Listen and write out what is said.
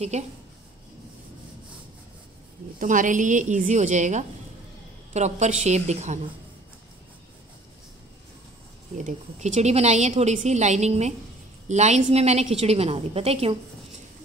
ठीक है, तुम्हारे लिए इजी हो जाएगा प्रॉपर शेप दिखाना। ये देखो खिचड़ी बनाई है थोड़ी सी लाइनिंग में, लाइंस में मैंने खिचड़ी बना दी, पता है क्यों?